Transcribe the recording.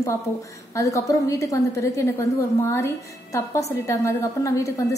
பார்ப்போம். அதுக்கப்புறம் வீட்டுக்கு வந்த பிறகு எனக்கு வந்து ஒரு மாதிரி தப்பாக சொல்லிட்டாங்க. அதுக்கப்புறம் நான் வீட்டுக்கு வந்து.